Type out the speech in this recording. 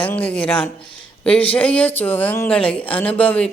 விளங்குகிறான். விஷய சுகங்களை அனுபவி.